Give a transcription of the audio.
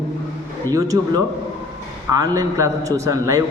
యూట్యూబ్లో ఆన్లైన్ క్లాసులు చూశాను, లైవ్.